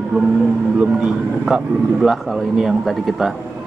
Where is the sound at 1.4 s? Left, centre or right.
Centre.